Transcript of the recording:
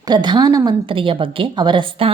ಪ್ರಧಾನಮಂತ್ರಿಯ ಬಗ್ಗೆ ಅವರ ಸ್ಥಾನ.